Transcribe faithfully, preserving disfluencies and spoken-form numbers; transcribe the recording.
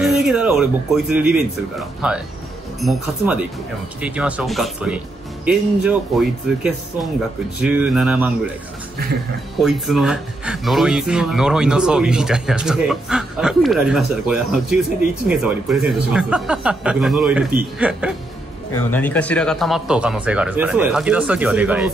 れでいけたら俺もうこいつでリベンジするから。はい。もう勝つまでいく。でも着ていきましょう、本当に。現状こいつ欠損額じゅうななまんぐらいかな。こいつのな。呪い、呪いの装備みたいな。あの冬になりましたら、これあの抽選でいち名様にプレゼントしますんで、僕の呪いの T。でも何かしらが溜まっとう可能性があるからね。吐き出す時はでかい。